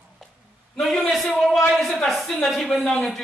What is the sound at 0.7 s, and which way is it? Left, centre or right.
A man's voice, centre.